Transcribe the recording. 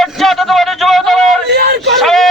জাতীয়তাবাদী যুব দলের।